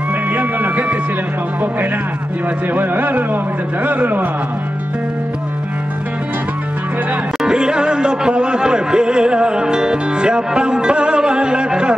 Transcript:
Peleando a la gente se le apampó, qué lástima, che. Bueno, agárralo, muchacho, agárralo. Mirando para abajo de piedra, se apampaba la